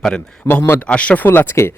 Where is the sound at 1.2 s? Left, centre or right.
Left.